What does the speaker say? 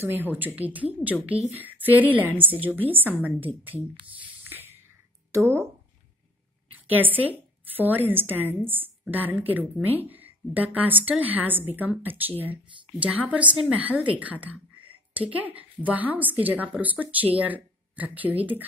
हो चुकी थी, जो कि फेरी लैंड से जो भी संबंधित थी। तो कैसे? फॉर इंस्टेंस, उदाहरण के रूप में, the castle has become a chair, जहां पर उसने महल देखा था, ठीक है, वहां उसकी जगह पर उसको चेयर रखी हुई दिखाई।